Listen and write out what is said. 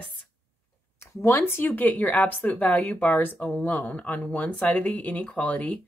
Once you get your absolute value bars alone on one side of the inequality,